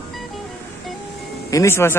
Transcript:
Ini suasana.